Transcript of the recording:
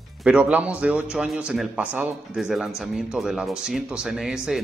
Pero hablamos de 8 años en el pasado, desde el lanzamiento de la 200 NS en